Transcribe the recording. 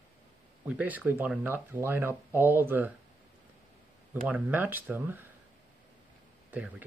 We basically want to not line up all the, we want to match them. There we go.